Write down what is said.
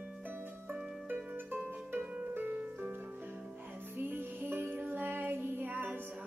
Heavy he lay as